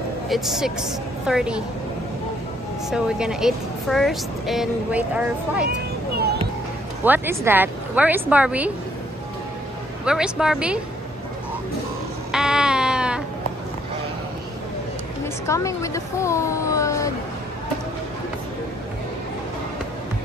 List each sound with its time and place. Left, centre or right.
0.3 s speech: centre
2.9 s speech: centre
5.7 s a sound: right
7.1 s speech: centre
10.0 s speech: centre
12.3 s a sound: centre
15.4 s a woman's voice: centre